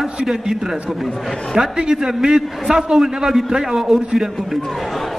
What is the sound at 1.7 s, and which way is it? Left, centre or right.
A man's voice, right.